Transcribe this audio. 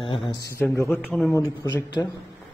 Un système de retournement du projecteur.